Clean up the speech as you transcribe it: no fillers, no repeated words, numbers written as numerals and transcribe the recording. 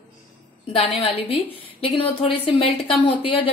दाने वाली भी, लेकिन वो थोड़ी सी मेल्ट कम होती है। जब